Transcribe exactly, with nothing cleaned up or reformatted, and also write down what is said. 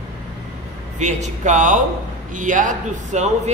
Vertical e adução vertical.